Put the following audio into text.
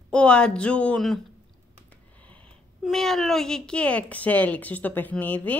Ο Ατζούν, μια λογική εξέλιξη στο παιχνίδι.